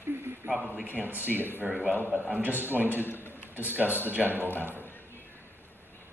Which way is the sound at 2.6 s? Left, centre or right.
Right.